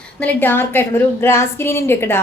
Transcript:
നല്ല ഡാർക്ക് ആയിട്ടുള്ള ഒരു ഗ്രാസ് ഗ്രീനിന്റെ ഒക്കെ.